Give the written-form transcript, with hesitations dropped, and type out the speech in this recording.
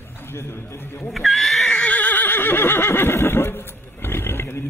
Sujet de Espero.